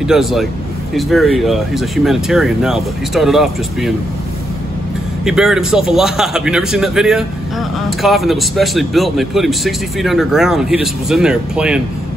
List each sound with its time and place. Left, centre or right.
0.0 s speech: centre
5.2 s speech: centre